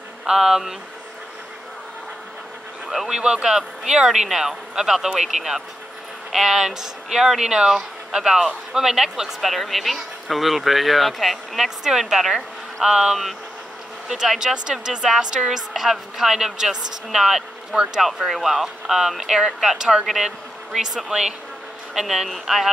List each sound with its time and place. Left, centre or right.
0.3 s speech: centre
3.1 s speech: right
9.4 s speech: centre
12.8 s speech: centre
14.0 s speech: centre
14.4 s speech: centre